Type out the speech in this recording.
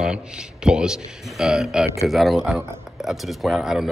Pause, because I don't up to this point I don't know.